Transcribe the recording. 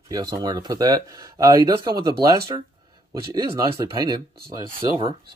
If you have somewhere to put that. He does come with a blaster, which is nicely painted. It's like silver.